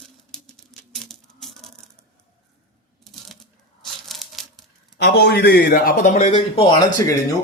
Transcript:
അപ്പോൾ നമ്മളിത് ഇപ്പോൾ അണച്ചു കഴിഞ്ഞു.